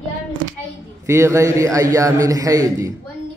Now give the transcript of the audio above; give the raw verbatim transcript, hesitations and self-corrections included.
في غير أيام الحيض.